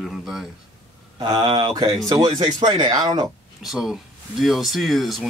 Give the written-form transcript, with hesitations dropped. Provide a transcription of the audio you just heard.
Different things. Okay. So what? Explain that. I don't know. So DOC is when